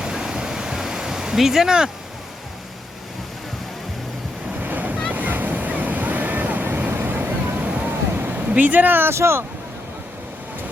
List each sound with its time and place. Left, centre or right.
0.0 s a sound: centre
4.6 s waves: right
7.9 s vehicle: right
9.1 s speech: right